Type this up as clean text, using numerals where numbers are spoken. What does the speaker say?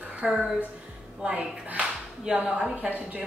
Curves, like, y'all know I be catching J.